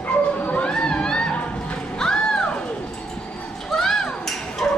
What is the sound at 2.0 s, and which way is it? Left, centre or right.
Music, centre.